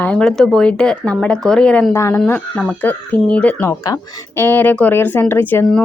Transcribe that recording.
കായംകുളത്ത് പോയിട്ട് നമ്മുടെ കൊറിയർ എന്താണെന്ന് നമുക്ക് പിന്നീട് നോക്കാം. നേരെ കൊറിയർ സെൻറ്ററിൽ ചെന്നു.